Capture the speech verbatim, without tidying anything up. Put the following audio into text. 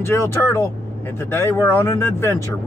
Jill Turtle, and today we're on an adventure.